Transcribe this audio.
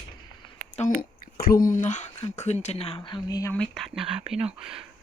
ต้องคลุมเนาะกลางคืนจะหนาวทางนี้ยังไม่ตัดนะคะ พี่น้อง